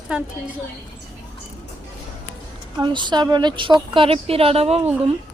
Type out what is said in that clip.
Sen teyze. Arkadaşlar, böyle çok garip bir araba buldum.